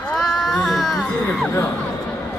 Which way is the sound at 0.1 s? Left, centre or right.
Centre.